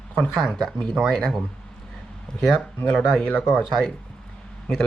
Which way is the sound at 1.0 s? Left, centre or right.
Centre.